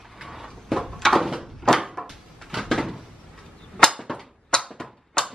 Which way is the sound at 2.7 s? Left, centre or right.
Centre.